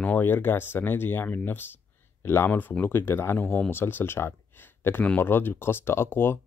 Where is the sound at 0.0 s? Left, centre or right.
Left.